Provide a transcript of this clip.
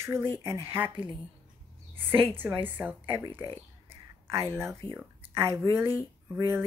Truly and happily say to myself every day, I love you. I really, really.